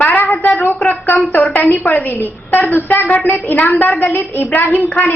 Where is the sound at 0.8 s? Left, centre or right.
Left.